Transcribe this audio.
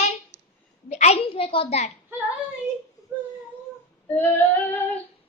I didn't record that. Hi.